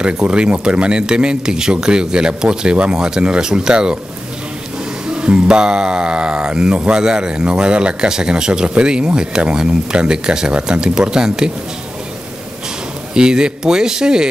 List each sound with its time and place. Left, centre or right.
0.0 s speech: right
5.0 s speech: centre
13.1 s speech: centre